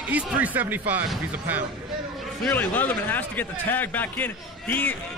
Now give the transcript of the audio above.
He's 375 if he's a pound. Clearly, Leatherman has to get the tag back in. He